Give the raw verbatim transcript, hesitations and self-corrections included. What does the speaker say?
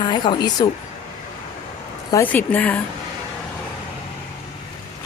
ายของอีสุ ร้อยสิบนะคะ